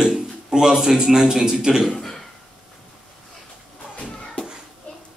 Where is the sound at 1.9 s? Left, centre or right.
Centre.